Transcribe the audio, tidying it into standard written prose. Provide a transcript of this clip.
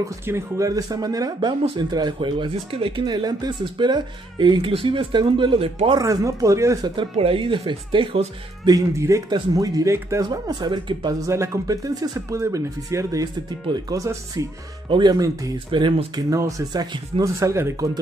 Rojos quieren jugar de esta manera, vamos a entrar al juego. Así es que de aquí en adelante se espera inclusive hasta un duelo de porras, ¿no? Podría desatar por ahí de festejos, de indirectas muy directas. Vamos a ver qué pasa. O sea, la competencia se puede beneficiar de este tipo de cosas, sí. Obviamente, esperemos que no se salga de control.